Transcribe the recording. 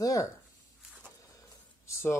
There. So.